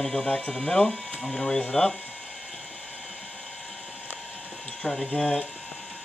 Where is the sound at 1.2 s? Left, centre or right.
Centre.